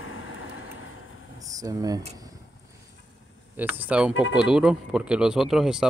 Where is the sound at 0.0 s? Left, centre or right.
Left.